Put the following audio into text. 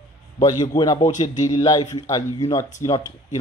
But you're going about your daily life and you're not.